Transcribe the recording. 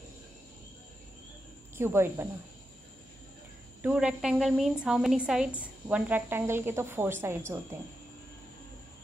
Cuboid बना। Two rectangle means how many sides? One rectangle के तो 4 sides होते हैं।